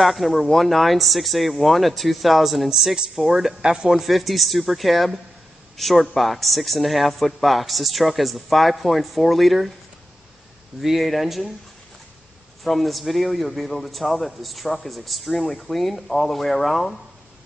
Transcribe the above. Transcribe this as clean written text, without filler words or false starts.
Stock number 19681, a 2006 Ford F-150 SuperCab short box, 6.5 foot box. This truck has the 5.4 liter V8 engine. From this video, you'll be able to tell that this truck is extremely clean all the way around.